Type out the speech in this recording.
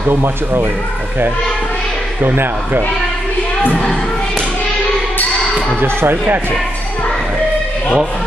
Go much earlier, okay? Go now, go. And just try to catch it. All right. Well,